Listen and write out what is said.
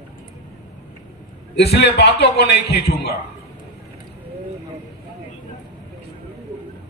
इसलिए बातों को नहीं खींचूंगा।